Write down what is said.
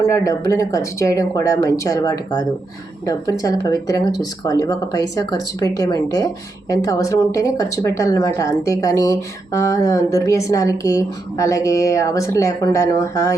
డబ్బులను ఖర్చు చేయడం కూడా మంచి అలవాటు కాదు. డబ్బులు చాలా పవిత్రంగా చూసుకోవాలి. ఒక పైసా ఖర్చు పెట్టామంటే ఎంత అవసరం ఉంటేనే ఖర్చు పెట్టాలన్నమాట. అంతేకాని దుర్వ్యసనాలకి అలాగే అవసరం లేకుండాను.